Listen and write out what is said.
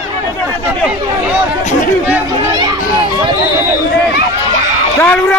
चल।